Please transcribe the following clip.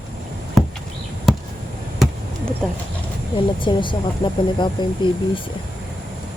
Butas. Yan at sinusukat na po ni Papa yung PVC.